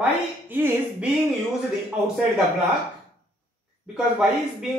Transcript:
Y is being used outside the block. Because y is being